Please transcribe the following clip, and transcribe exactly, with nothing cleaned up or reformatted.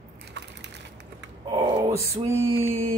Oh, sweet.